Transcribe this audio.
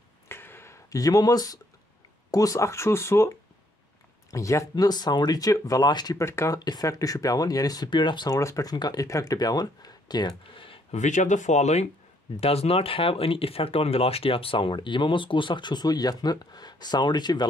یِمو منٛز کُس اکھ چھُ سُہ یتھ نہٕ ساوُنٛڈٕچہِ ویلاسٹی پٮ۪ٹھ کانٛہہ اِفیکٹ چھُ پیٚوان، یعنی سپیٖڈ آف ساوُنٛڈس پٮ۪ٹھ چھُنہٕ کانٛہہ اِفیکٹ پیٚوان کینٛہہ؟ Which of the following does not have any effect on velocity of sound? یِمو منٛز کُس اکھ چھُ سُہ یتھ نہٕ ساوُنٛڈٕچہِ۔